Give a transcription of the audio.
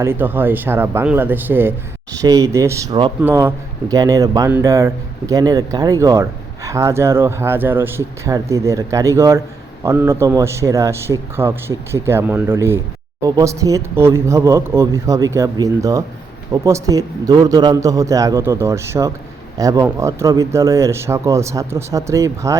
পালিত হয় সারা বাংলাদেশে। সেই দেশরত্ন, জ্ঞানের ভাণ্ডার, জ্ঞানের কারিগর, হাজারো হাজারো শিক্ষার্থীদের কারিগর, অন্যতম সেরা শিক্ষক শিক্ষিকা মণ্ডলী। উপস্থিত অভিভাবক অভিভাবিকা বৃন্দ, উপস্থিত দূর দূরান্ত হতে আগত দর্শক এবং অত্র বিদ্যালয়ের সকল ছাত্রছাত্রী ভাই।